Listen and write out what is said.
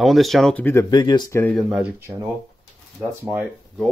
I want this channel to be the biggest Canadian Magic channel. That's my goal.